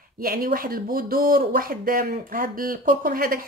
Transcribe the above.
يعني واحد البذور، واحد هاد الكركم هذا.